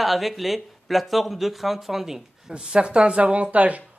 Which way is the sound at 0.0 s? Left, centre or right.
Centre.